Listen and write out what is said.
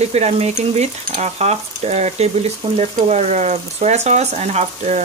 Liquid I'm making with half tablespoon leftover soya sauce and half